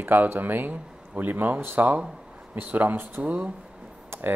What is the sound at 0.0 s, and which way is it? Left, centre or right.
Speech, right.